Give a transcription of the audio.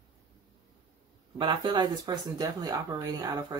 But I feel like this person definitely operating out of her